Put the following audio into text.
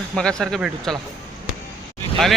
मगासारखं भेटू, चला. आणि.